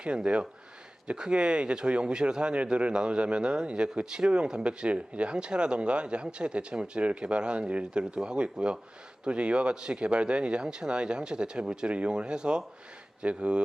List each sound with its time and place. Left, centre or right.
0.0 s speech: right